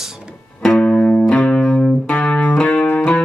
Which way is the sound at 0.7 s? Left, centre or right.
Centre.